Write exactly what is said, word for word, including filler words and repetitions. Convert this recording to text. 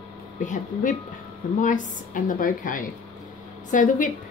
We have the whip, the mice and the bouquet. So the whip.